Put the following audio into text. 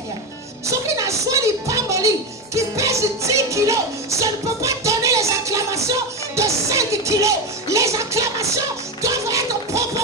Soki nazwa lipamboli qui pèse 10 kilos, je ne peux pas donner les acclamations de 5 kilos. Les acclamations doivent être proportionnées.